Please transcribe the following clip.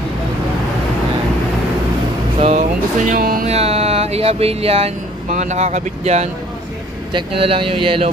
Ayan. So kung gusto nyo i-avail yan, mga nakakabit dyan, check nyo na lang yung yellow.